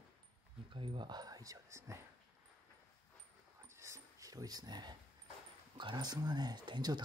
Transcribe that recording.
2階は以上ですね。感じです。広いですね。ガラスがね、天井。